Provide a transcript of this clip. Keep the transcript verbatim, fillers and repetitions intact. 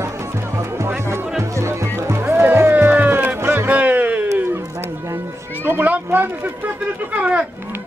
Ей, бре, бре! Що голям празник се спетили тук, бре?